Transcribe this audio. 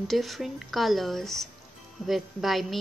Different colors by